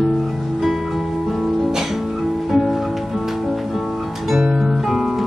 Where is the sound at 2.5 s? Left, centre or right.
Centre.